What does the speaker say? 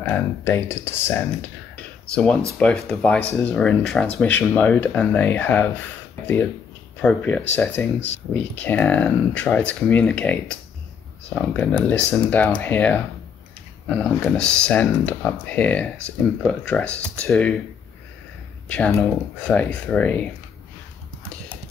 And data to send. So once both devices are in transmission mode and they have the appropriate settings, we can try to communicate. So I'm going to listen down here and I'm going to send up here. So input address is 2, channel 33.